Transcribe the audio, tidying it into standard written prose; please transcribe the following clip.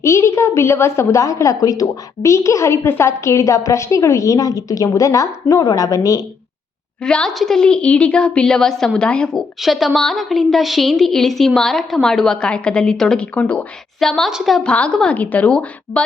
ಈಡಿಗ ಬಿಲ್ಲವ ಸಮುದಾಯಗಳ ಕುರಿತು ಬಿಕೆ ಹರಿಪ್ರಸಾದ್ ಕೇಳಿದ ಪ್ರಶ್ನೆಗಳು ಏನಾಗಿತ್ತು ಎಂಬುದನ್ನು ನೋಡೋಣ ಬನ್ನಿ. ರಾಜ್ಯದಲ್ಲಿ ಈಡಿಗ ಬಿಲ್ಲವ ಸಮುದಾಯವು ಶತಮಾನಗಳಿಂದ ಶೇಂದಿ ಇಳಿಸಿ ಮಾರಾಟ ಮಾಡುವ ಕಾಯಕದಲ್ಲಿ ತೊಡಗಿಕೊಂಡು ಸಮಾಜದ ಭಾಗವಾಗಿದ್ದರೂ.